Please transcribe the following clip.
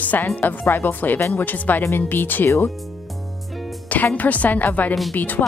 Of riboflavin, which is vitamin B2, 10% of vitamin B12,